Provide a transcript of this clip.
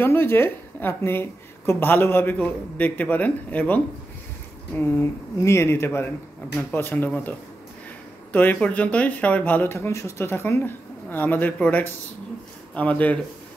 জন্যই যে আপনি খুব ভালোভাবে দেখতে পারেন এবং নিয়ে নিতে পারেন আপনার পছন্দ মতো। তো এই পর্যন্তই, সবাই ভালো থাকুন, সুস্থ থাকুন। আমাদের প্রোডাক্টস আমাদের।